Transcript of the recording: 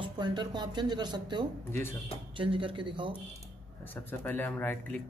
Pointer को आप change कर सकते हो? जी सर। चेंज करके दिखाओ। सबसे पहले हम राइट क्लिक।